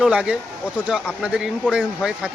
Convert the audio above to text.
লাগে অথচ আপনাদের ইম্পর্টেন্ট হয়ে থাকে।